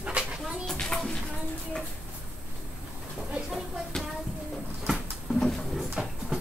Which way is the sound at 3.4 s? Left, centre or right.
Centre.